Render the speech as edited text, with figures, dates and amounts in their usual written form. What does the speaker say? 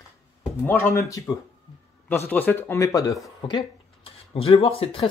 Moi, j'en mets un petit peu. Dans cette recette, on met pas d'œuf, ok? Donc vous allez voir, c'est très